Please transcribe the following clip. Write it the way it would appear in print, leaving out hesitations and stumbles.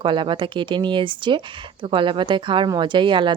কলা পাতা কেটে নিয়ে এসছে। তো কলা পাতায় খাওয়ার মজাই আলাদা।